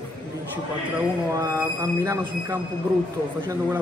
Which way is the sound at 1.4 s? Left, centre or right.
Centre.